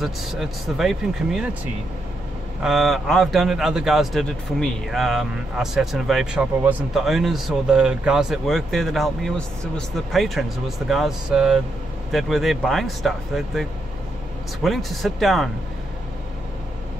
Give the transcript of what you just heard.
It's the vaping community. I've done it, other guys did it for me. I sat in a vape shop. It wasn't the owners or the guys that worked there that helped me. It was the patrons. It was the guys that were there buying stuff. They're willing to sit down.